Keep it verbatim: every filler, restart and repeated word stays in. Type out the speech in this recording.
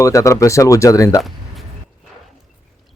ಹೋಗುತ್ತೆ ಆ ಥರ ಬ್ರಷಲ್ಲಿ ಉಜ್ಜೋದ್ರಿಂದ.